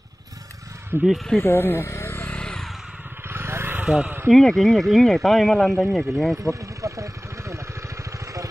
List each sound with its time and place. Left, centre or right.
0.9 s speech: right
1.4 s speech: left
2.0 s a sound: left
2.2 s a sound: centre
3.3 s vehicle: right
3.8 s speech: centre
4.3 s speech: centre
6.8 s vehicle: right